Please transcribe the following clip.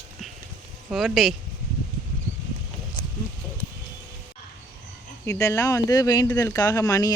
ஓடே. இதெல்லாம் வந்து வேண்டுதலுக்காக மணி.